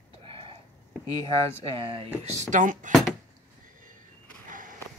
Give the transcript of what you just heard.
He has a stump.